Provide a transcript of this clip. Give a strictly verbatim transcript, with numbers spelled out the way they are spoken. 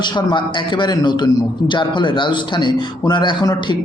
শর্মা একেবারে নতুন মুখ, যার ফলে রাজস্থানে ওনার এখনও ঠিক।